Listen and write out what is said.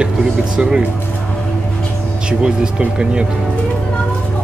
Кто любит сыры, чего здесь только нет.